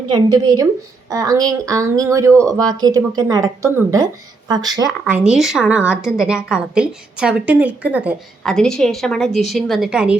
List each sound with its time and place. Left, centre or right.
0.1 s speech: centre
5.0 s a woman's voice: centre